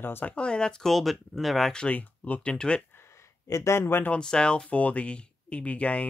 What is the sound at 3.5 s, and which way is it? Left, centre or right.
Speech, left.